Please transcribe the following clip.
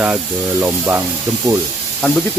Gelombang Gempol. Kan begitu.